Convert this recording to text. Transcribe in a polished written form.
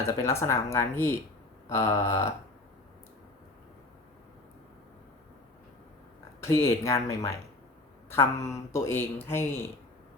จะเป็นลักษณะของงานที่ create งานใหม่ๆ ทำตัวเองให้